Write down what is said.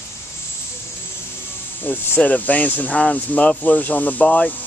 There's a set of Vance and Hines mufflers on the bike.